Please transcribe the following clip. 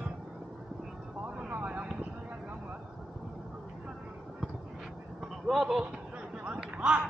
Bravo.